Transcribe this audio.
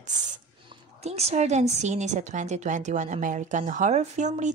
Things Heard and Seen is a 2021 American horror film.